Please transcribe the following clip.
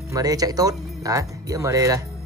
MD chạy tốt. Đấy, đĩa MD đây.